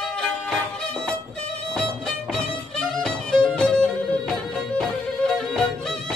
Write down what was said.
(no speech)